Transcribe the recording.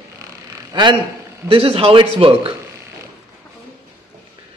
And this is how it's work.